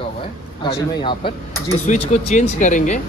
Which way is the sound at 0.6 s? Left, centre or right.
Centre.